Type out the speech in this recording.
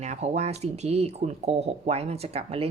นะ เพราะว่าสิ่งที่คุณโกหกไว้มันจะกลับมาเล่น